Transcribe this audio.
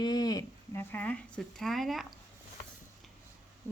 ศนะคะ สุดท้ายแล้ว